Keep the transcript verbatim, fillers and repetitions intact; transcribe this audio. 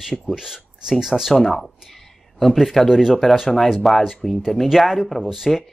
Este curso. Sensacional. Amplificadores operacionais básico e intermediário para você.